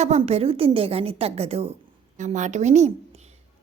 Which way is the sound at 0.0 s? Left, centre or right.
Right.